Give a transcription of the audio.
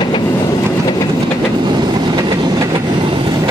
(no speech)